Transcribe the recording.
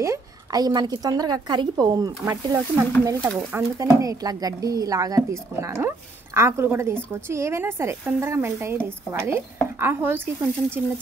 అవి మనకి తొందరగా కరిగిపోవు, మట్టిలోకి మనకి మెల్ట్ అవ్వవు. అందుకని నేను ఇట్లా గడ్డి లాగా తీసుకున్నాను. ఆకులు కూడా తీసుకోవచ్చు, ఏవైనా సరే తొందరగా మెల్ట్ అయ్యి తీసుకోవాలి. ఆ హోల్స్కి కొంచెం చిన్న